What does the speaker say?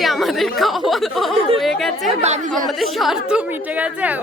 আমাদের খাওয়া দাওয়া হয়ে গেছে, আমাদের স্বার্থ মিটে গেছে।